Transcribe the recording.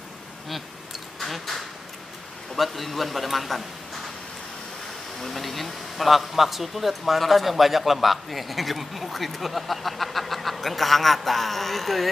Obat kerinduan pada mantan. Mulai mendingin. Maksud tuh lihat mantan yang banyak lemaknya, gemuk itu. Kan kehangatan. Oh, gitu ya.